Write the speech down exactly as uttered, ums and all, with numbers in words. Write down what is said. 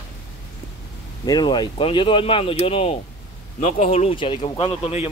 Mírenlo ahí. Cuando yo estoy armando, yo no, no cojo lucha de que buscando tornillos.